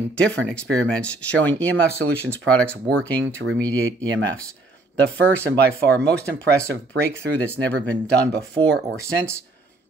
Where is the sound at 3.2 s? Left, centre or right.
Right.